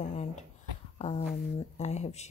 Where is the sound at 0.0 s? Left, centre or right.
Left.